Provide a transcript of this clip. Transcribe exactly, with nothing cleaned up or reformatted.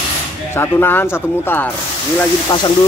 Satu nahan, satu mutar. Ini lagi dipasang dulu.